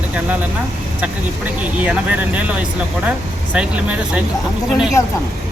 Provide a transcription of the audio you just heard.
వెళ్ళాలన్నా చక్కగా ఇప్పటికీ ఈ 82 ఏళ్ళ వయసులో కూడా సైకిల్ మీద సైకిల్ తొక్కుకుని వెళ్తాను.